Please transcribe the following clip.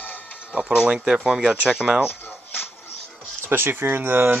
I'll put a link there for him. You gotta check him out. Especially if you're in the